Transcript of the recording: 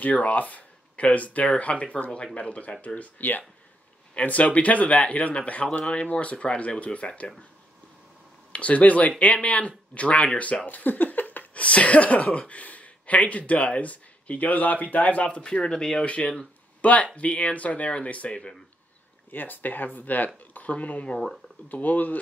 Gear off, because they're hunting for him with, like, metal detectors. Yeah. And so, because of that, he doesn't have the helmet on anymore, so Kryde is able to affect him. So he's basically like, Ant-Man, drown yourself. So, Hank does. He goes off, he dives off the pier into the ocean, but the ants are there and they save him. Yes, they have that criminal... What was it?